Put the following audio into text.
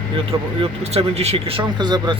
Jutro chcemy dzisiaj kiszonkę zebrać.